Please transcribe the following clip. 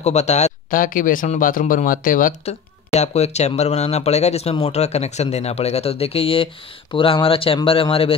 आपको बताया था कि बेसमेंट बाथरूम बनवाते वक्त आपको एक चैम्बर बनाना पड़ेगा जिसमें मोटर का कनेक्शन देना पड़ेगा। तो देखिए ये पूरा हमारा चैम्बर है हमारे।